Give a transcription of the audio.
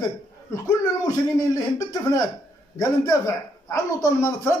لكل المجرمين اللي هم بالتفناد، قال ندافع على الوطن ما نتردد.